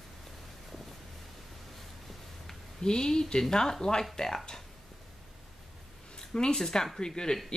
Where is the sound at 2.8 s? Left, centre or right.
Left.